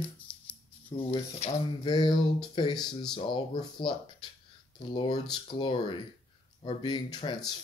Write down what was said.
Who with unveiled faces all reflect the Lord's glory, are being transformed.